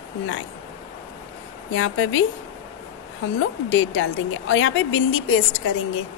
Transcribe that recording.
9। यहाँ पे भी हम लोग डेट डाल देंगे और यहाँ पे बिंदी पेस्ट करेंगे।